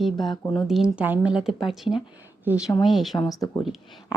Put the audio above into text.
বা কোনো দিন টাইম মেলাতে পারছি না, সেই সময়ে এই সমস্ত করি।